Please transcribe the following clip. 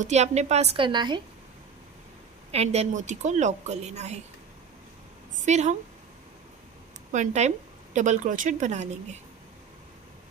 मोती आपने पास करना है एंड then मोती को लॉक कर लेना है। फिर हम one time double crochet बना लेंगे।